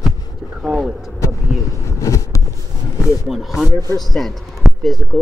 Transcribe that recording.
To call it abuse. It is 100% physical.